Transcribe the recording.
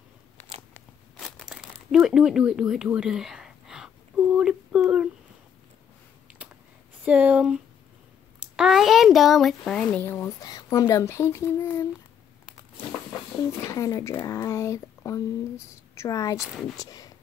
Do it, do it, do it, do it, do it, do it. So, I am done with my nails. Well, I'm done painting them. One's kind of dry. One's dry. Just